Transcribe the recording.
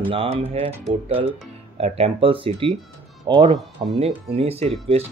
नाम है hotel temple city और हमने उन्हीं से रिक्वेस्ट।